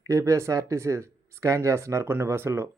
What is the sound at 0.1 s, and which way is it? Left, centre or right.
Speech, right.